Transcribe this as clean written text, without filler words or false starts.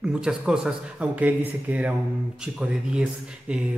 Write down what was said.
Muchas cosas, aunque él dice que era un chico de 10.